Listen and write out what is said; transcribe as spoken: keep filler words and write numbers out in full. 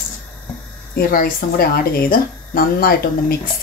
ഈ റൈസും കൂടെ ആഡ് ചെയ്ത് നന്നായിട്ടൊന്ന് മിക്സ്.